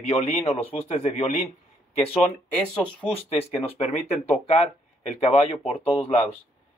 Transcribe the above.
Violín o los fustes de violín, que son esos fustes que nos permiten tocar el caballo por todos lados.